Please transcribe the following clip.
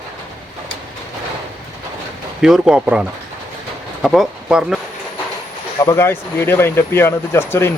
Pure കോപ്പറാണ്. അപ്പോൾ പറഞ്ഞു. അപ്പോൾ guys, video wind up ചെയ്യാണ്. ഇത് ജസ്റ്റ് ഒരു